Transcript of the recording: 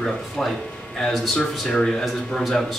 Throughout the flight, as the surface area, as this burns out, the